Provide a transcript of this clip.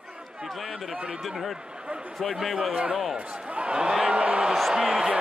He landed it, but it didn't hurt Floyd Mayweather at all. And Mayweather with the speed again.